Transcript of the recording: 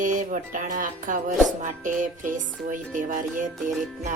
વટાણા આખા વર્ષ માટે ફ્રેશ હોય તેવા રહીએ તે રીતના.